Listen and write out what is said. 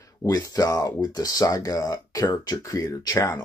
with the Saga Character Creator channel.